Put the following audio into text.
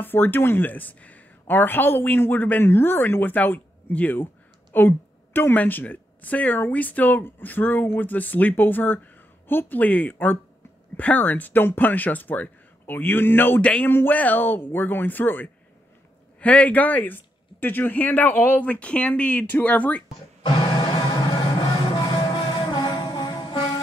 For doing this. Our Halloween would have been ruined without you. Oh, don't mention it. Say, are we still through with the sleepover? Hopefully our parents don't punish us for it. Oh, you know damn well we're going through it. Hey guys, did you hand out all the candy to every...